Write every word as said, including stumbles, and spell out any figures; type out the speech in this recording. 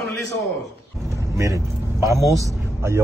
Lisos. Miren, vamos a llevar.